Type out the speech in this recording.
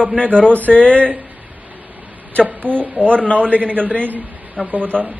अपने घरों से चप्पू और नाव लेके निकल रहे हैं जी, मैं आपको बता रहा हूँ।